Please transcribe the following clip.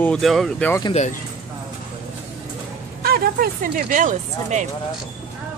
The Walking Dead. Ah, dá pra acender velas também.